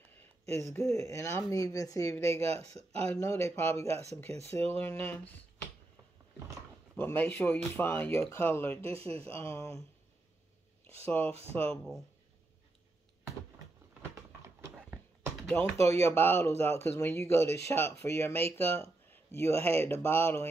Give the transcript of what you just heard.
It's good. And I'm even see if they got, I know they probably got some concealer in this. But make sure you find your color. This is Soft Subtle. Don't throw your bottles out, because when you go to shop for your makeup, you'll have the bottle.